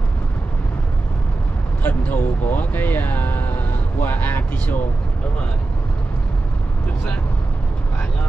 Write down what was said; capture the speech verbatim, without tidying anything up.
Hình thù của cái uh, hoa atiso. Đúng rồi, chính xác. Bạn.